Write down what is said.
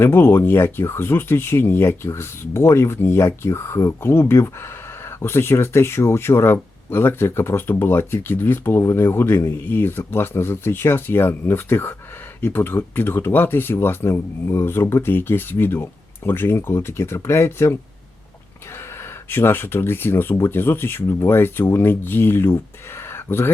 Не було ніяких зустрічей, ніяких зборів, ніяких клубів. Усе через те, що вчора електрика просто була тільки 2,5 години. І, власне, за цей час я не встиг і підготуватись, і, власне, зробити якесь відео. Отже, інколи таке трапляється, що наша традиційна суботня зустріч відбувається у неділю. Взагалі,